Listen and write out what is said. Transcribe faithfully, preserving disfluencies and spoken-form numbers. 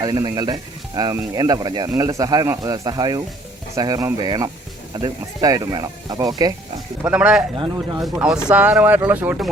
അതിന് നിങ്ങളുടെ ഉം, എന്താ പറയുക, നിങ്ങളുടെ സഹായം സഹായവും സഹകരണവും വേണം. അത് മസ്റ്റായിട്ടും വേണം. അപ്പോൾ ഓക്കെ, അപ്പോൾ നമ്മുടെ അവസാനമായിട്ടുള്ള ഷോട്ട്.